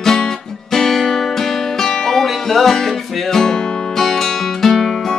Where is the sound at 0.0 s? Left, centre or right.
Centre.